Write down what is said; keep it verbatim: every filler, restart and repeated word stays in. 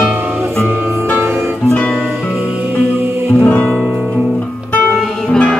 (no speech)